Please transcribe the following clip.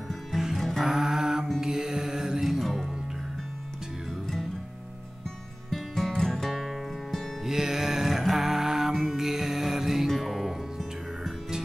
I'm getting older too. Yeah, I'm getting older too.